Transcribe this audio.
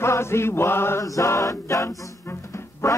'Cause he was a dunce.